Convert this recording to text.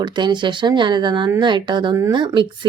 കൊടുത്തതിന് ശേഷം ഞാനിത് നന്നായിട്ട് അതൊന്ന് മിക്സ്.